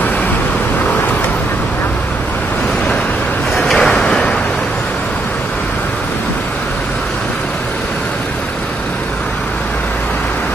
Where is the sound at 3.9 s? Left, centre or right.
Centre.